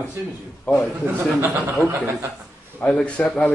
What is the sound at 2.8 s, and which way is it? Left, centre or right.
Speech, centre.